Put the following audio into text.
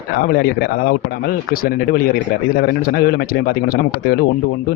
விளையாடி இருக்கிறார். அதாவது அவுட் படாமல் கிரீஸ்ல நின்று வெளியேறி இருக்கிறார். இதில் அவர் என்னன்னு சொன்னால் 7 மேட்ச்லையும் பார்த்தீங்கன்னு சொன்னால் 37 1 1.